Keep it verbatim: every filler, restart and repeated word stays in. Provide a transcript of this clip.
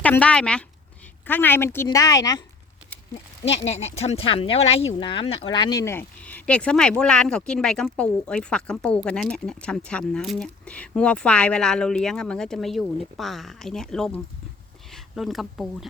จำได้ไหม ข้างในมันกินได้นะ เนี่ยเนี่ยเนี่ยฉ่ำๆเนี่ยเวลาหิวน้ำนะเวลาเหนื่อยๆเด็กสมัยโบราณเขากินใบกำปูเอ้ยฝักกำปูกันนะเนี่ยเนี่ยฉ่ำๆน้ำเนี่ยงัวควายเวลาเราเลี้ยงอะมันก็จะมาอยู่ในป่าไอเนี่ยล่ม ร่นกำปูนะ